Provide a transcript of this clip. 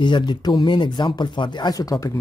These are the two main examples for the isotropic.